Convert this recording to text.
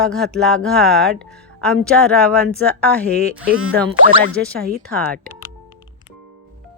घातला घाट, आमच्या रावांचं आहे एकदम राजेशाही थाट.